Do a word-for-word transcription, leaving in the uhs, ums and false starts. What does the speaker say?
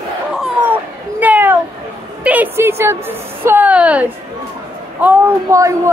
Four nil. This is absurd. Oh my word.